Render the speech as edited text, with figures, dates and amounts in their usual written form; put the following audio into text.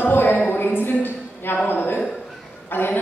அப்போ எனக்கு ஒரு இன்சிடென்ட் ஞாபகம் வந்தது. அது என்ன?